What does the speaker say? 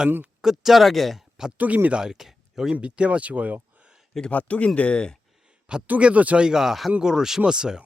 끝자락에 밭둑입니다. 이렇게 여기 밑에 밭이고요. 이렇게 밭둑인데 밭둑에도 저희가 한 그루를 심었어요.